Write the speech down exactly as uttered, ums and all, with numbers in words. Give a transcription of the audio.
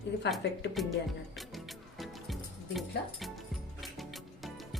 ఇది పర్ఫెక్ట్ పిండి అన్నట్టు. దీంట్లో.